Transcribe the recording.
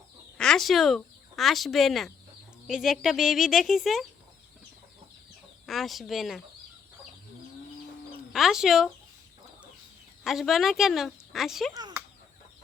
আসো, আসবে না। এই যে একটা বেবি দেখিছে, আসবে না। আসো, আসবা না কেন? আসো।